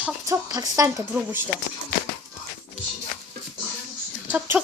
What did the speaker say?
척척 박사한테 물어보시죠. 척척.